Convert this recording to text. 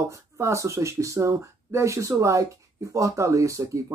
Faça sua inscrição, deixe seu like e fortaleça aqui com